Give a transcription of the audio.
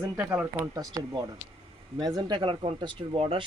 Magenta colour কন্ট্রাস্টের border, magenta colour কন্ট্রাস্টের border.